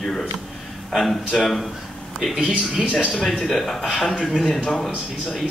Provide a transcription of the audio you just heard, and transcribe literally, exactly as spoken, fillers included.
Euros. And um, he's, he's estimated at a hundred million dollars. He's, he's